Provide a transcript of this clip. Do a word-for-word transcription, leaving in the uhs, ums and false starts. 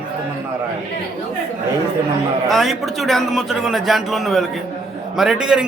శ్రీమన్నారాయణ, జై శ్రీమన్నారాయణ. ఆ, ఇప్పుడు చూడు ఎంత ముచ్చటగా ఉన్న జంటలు ఉన్న వీళ్ళకి. మా రెడ్డి గారు.